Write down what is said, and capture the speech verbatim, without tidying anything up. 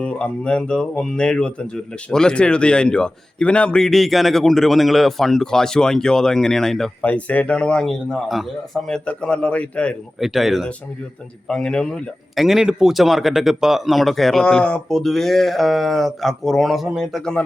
അന്ന് എന്തോ ഒന്ന് എഴുപത്തഞ്ച്, ഒരു ലക്ഷം. ഒരു ലക്ഷത്തി എഴുപത്തി അയ്യായിരം രൂപ. ഇവനെ ബ്രീഡ് ചെയ്യിക്കാനൊക്കെ കൊണ്ടുവരുമ്പോൾ നിങ്ങൾ ഫണ്ട് കാശ് വാങ്ങിക്കോ അതോ എങ്ങനെയാണ് അതിന്റെ? പൈസ ആയിട്ടാണ് വാങ്ങിയിരുന്നത്. ആദ്യ സമയത്തൊക്കെ നല്ല റേറ്റ് ആയിരുന്നു. റേറ്റ് ആയിരുന്നു. ഏകദേശം ഇരുപത്തഞ്ച്. ഇപ്പൊ അങ്ങനെയൊന്നുമില്ല. എങ്ങനെയുണ്ട് പൂച്ച മാർക്കറ്റൊക്കെ ഇപ്പൊ നമ്മുടെ കേരളത്തിൽ? ആ, പൊതുവേ ആ, ആ കൊറോണ സമയത്തൊക്കെ നല്ല.